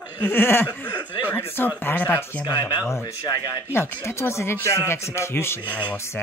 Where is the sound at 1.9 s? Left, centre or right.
Left.